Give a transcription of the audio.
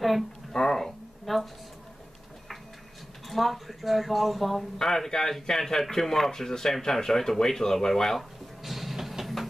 Oh. Nope. Mobster bombs. Alright, guys, you can't have two mobsters at the same time, so I have to wait a little bit while.